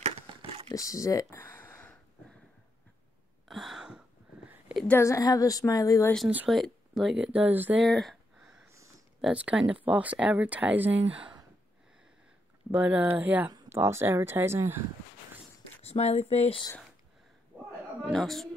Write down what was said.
This is it. It doesn't have the smiley license plate like it does there. That's kind of false advertising. But yeah, false advertising. Smiley face. No.